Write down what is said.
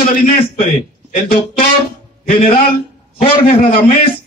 Del INESPRE, el doctor general Jorge Radamés.